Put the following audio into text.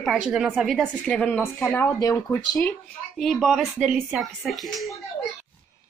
Parte da nossa vida, se inscreva no nosso canal, dê um curtir e bora se deliciar com isso aqui.